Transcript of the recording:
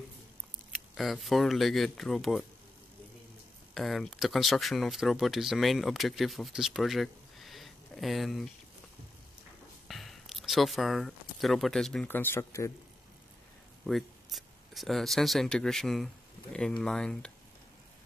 A four-legged robot. And the construction of the robot is the main objective of this project, and so far the robot has been constructed with sensor integration in mind.